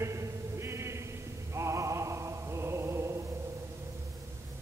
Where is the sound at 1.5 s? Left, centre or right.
Right.